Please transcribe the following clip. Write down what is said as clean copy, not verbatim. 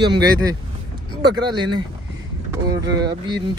हम गए थे बकरा लेने और अभी।